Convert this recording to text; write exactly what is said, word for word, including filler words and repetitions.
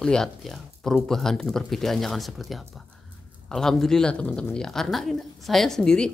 Lihat ya perubahan dan perbedaannya akan seperti apa. Alhamdulillah teman-teman ya, karena ini saya sendiri.